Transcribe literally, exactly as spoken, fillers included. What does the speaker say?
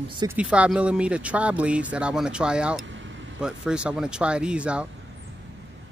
sixty-five millimeter tri-blades that I wanna try out. But first I wanna try these out.